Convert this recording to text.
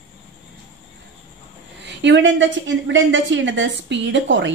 ഇവിടെ എന്താ ചെയ്യണത്? സ്പീഡ് കുറയും.